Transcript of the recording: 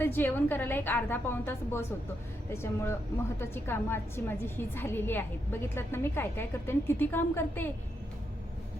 जेवण करायला एक अर्धा पाऊण तास बस होतो. त्याच्यामुळं महत्त्वाची कामं आजची माझी ही झालेली आहेत. बघितलं ना मी काय काय करते आणि किती काम करते.